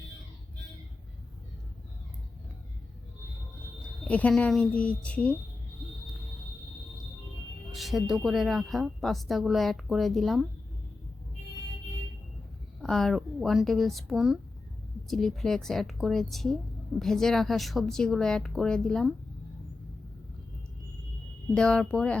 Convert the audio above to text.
এখানে আমি দিয়েছি সেদ্ধ করে রাখা পাস্তাগুলো অ্যাড করে দিলাম, আর 1 table spoon chilli flakes add করেছি। ভেজে রাখা সবজিগুলো অ্যাড করে দিলাম। দেওয়ার পর।